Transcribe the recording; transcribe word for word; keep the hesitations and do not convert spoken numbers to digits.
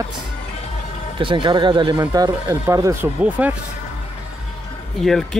Que se encarga de alimentar el par de subwoofers y el